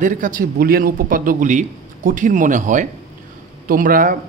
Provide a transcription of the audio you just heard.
কাছে বুলিয়ান উপপাদ্যগুলি কঠিন মনে হয়, তোমরা